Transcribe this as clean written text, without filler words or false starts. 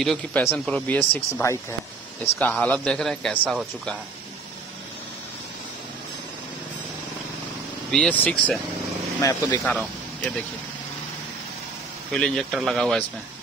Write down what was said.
Hero की passion pro BS6 bike है। इसका हालत देख रहे हैं कैसा हो चुका है। BS6 है, मैं आपको दिखा रहा हूँ। ये देखिए, फ्यूल इंजेक्टर लगा हुआ है इसमें।